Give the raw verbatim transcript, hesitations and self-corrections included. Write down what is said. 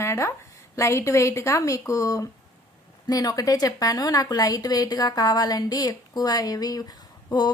Madam. Light వెయిట్గా మీకు నేను ఒకటే చెప్పాను, నాకు లైట్ వెయిట్గా కావాలండి, ఎక్కువ హెవీ.